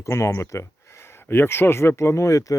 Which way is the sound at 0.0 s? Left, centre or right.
Left.